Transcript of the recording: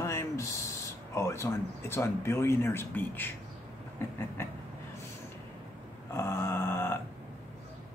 Times. Oh, it's on Billionaires Beach.